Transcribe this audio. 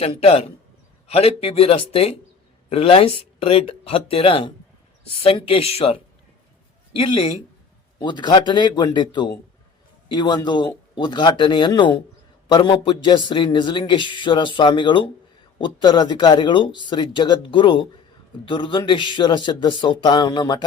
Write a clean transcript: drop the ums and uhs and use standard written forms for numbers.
Centre, ಹಳೆ PB ರಸ್ತೆ, Reliance trade ಹತ್ತಿರ, ಸಂಕೇಶ್ವರ್ ಇಲ್ಲಿ ಉದ್ಘಾಟನೆಗೊಂಡಿತು. ಈ ಒಂದು ಉದ್ಘಾಟನೆಯನ್ನು ಪರಮಪೂಜ್ಯ ಶ್ರೀ ನಿಜಲಿಂಗೇಶ್ವರ ಸ್ವಾಮಿಗಳು, ಉತ್ತರಾಧಿಕಾರಿಗಳು, ಶ್ರೀ ಜಗದ್ಗುರು ದುರ್ದುಂಡೇಶ್ವರ ಸಿದ್ಧ ಸಂಸ್ಥಾನ ಮಠ.